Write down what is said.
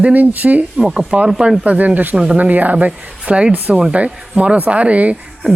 నుంచి ఒక power point presentation ఉంటుందండి, 50 స్లైడ్స్ ఉంటాయి. మరోసారి.